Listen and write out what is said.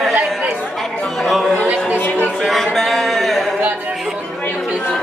Like this. Oh, very bad.